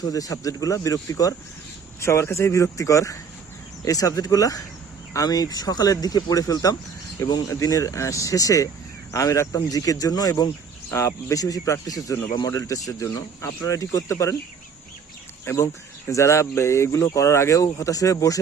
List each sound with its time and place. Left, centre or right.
0.0 s speech: left
2.0 s speech: left
10.9 s speech: left
15.4 s speech: left